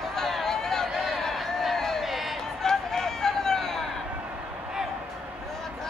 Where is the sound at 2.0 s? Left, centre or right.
Centre.